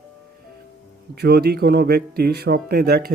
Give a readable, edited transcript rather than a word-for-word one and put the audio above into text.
যদি কোনো ব্যক্তি স্বপ্নে দেখে।